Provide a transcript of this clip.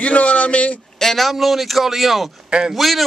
You know what I mean? And I'm Looney Corleone. And we done